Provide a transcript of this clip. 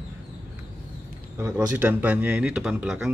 Velg Rossi dan bannya ini depan belakang.